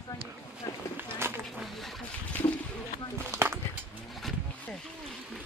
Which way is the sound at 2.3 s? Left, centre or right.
Left.